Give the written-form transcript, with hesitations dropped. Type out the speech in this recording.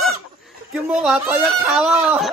က့ၤမိၢ်ဘၣ်သီယခါလီၤ.